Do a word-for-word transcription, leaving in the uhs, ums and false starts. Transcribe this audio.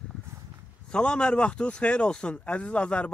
Salam, hər vaxtınız xeyir olsun, əziz Azərbaycan.